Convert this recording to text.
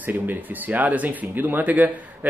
Seriam beneficiadas, enfim, Guido Mantega.